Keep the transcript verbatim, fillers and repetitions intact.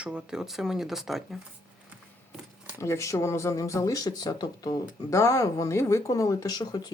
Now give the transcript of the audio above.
Оце мені достатньо. Якщо воно за ним залишиться, тобто, да, вони виконали те, що хотіли.